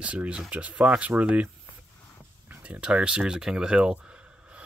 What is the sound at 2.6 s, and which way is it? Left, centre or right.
Speech, right.